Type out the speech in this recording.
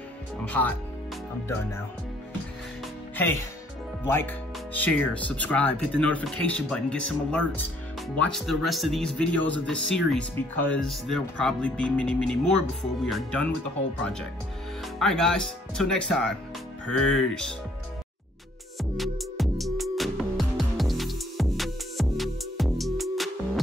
I'm hot. I'm done now. Hey, like, share, subscribe, hit the notification button, get some alerts. Watch the rest of these videos of this series because there'll probably be many, many more before we are done with the whole project. All right, guys, till next time. Peace.